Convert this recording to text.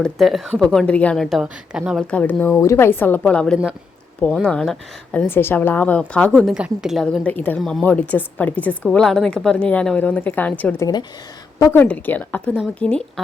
കൊടുത്ത് പോയിക്കൊണ്ടിരിക്കുകയാണ് കേട്ടോ. കാരണം അവൾക്ക് അവിടുന്ന് ഒരു വയസ്സുള്ളപ്പോൾ അവിടുന്ന് പോന്നതാണ്. അതിനുശേഷം അവൾ ആ ഭാഗമൊന്നും കണ്ടിട്ടില്ല. അതുകൊണ്ട് ഇതാണ് മമ്മ പഠിപ്പിച്ച സ്കൂളാണെന്നൊക്കെ പറഞ്ഞ് ഞാൻ ഓരോന്നൊക്കെ കാണിച്ചു കൊടുത്തിങ്ങനെ പോയിക്കൊണ്ടിരിക്കുകയാണ്. അപ്പോൾ നമുക്കിനി